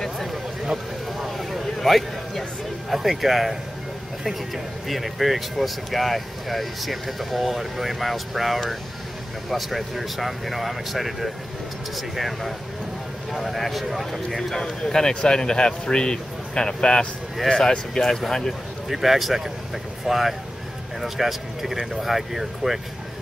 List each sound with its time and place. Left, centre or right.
1.1 s a sound: centre
2.9 s speech: centre
4.8 s speech: centre
14.1 s speech: centre
18.9 s speech: centre